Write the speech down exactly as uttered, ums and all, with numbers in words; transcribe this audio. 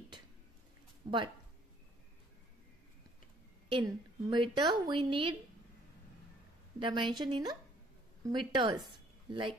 But in meter we need dimension in a meters, like.